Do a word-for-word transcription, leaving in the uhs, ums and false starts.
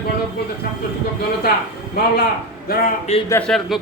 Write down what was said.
গণঅভ্যুত্থানের ছাত্র শিক্ষক জনতা মাওলা, যারা এই দেশের।